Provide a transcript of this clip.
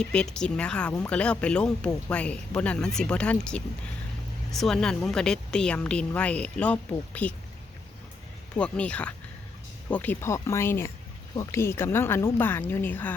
เป็ดกินแหมค่ะ บุ๋มก็เลยเอาไปลงปลูกไว้ บ่นั้นมันสิบ่ทันกิน ส่วนนั้นบุ๋มก็ได้เตรียมดินไว้รอปลูกพริก พวกนี้ค่ะ พวกที่เพาะใหม่เนี่ย พวกที่กำลังอนุบาลอยู่นี่ค่ะ